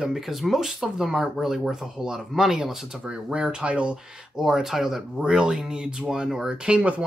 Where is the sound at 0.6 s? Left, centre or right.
Centre.